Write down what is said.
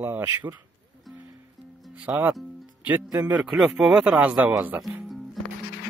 Аллаға шүкір. Сағат 7-тен бері клев болып жатыр, аздап аздап.